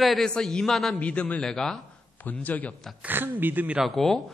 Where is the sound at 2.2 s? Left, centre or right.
Left.